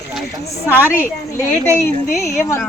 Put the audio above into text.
Sorry, late అయింది. ఏమను.